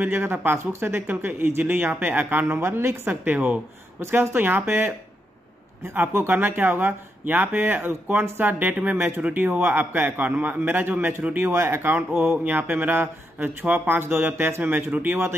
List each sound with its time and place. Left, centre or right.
0.0 s speech: right
3.3 s speech: right
4.1 s speech: right
8.9 s speech: right
9.2 s speech: right
12.1 s speech: centre
12.4 s speech: right